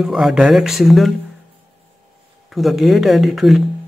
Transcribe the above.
A direct signal to the gate and it will